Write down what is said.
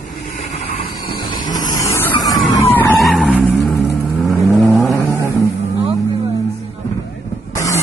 (no speech)